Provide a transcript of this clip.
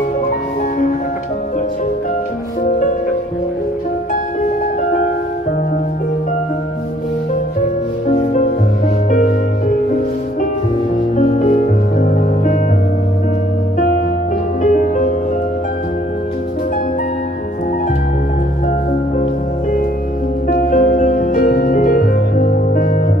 (no speech)